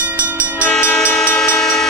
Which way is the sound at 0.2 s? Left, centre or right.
Right.